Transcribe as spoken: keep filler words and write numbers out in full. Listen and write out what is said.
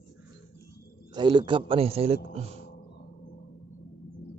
ใส่ลึกครับอันนี้ใส่ลึก